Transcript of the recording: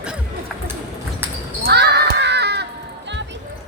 아! 까비.